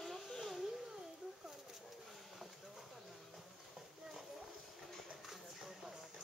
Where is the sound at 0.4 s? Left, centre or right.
Centre.